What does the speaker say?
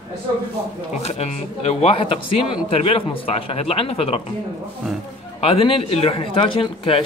1 تقسيم تربيع ال 15 راح يطلع لنا فد رقم. هذين اللي راح نحتاجهن.